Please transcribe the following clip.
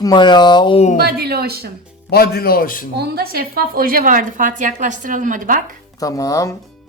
Ya. Oo. Body lotion. Body lotion. Onda şeffaf oje vardı Fatih, yaklaştıralım hadi bak. Tamam.